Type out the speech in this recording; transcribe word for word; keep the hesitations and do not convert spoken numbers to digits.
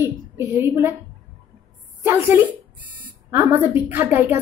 হেৰি বোলে চেলচেলি, আমাৰ যে বিখ্যাত গায়িকা।